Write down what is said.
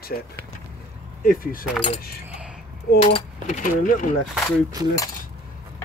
Tip, if you so wish. Or if you're a little less scrupulous,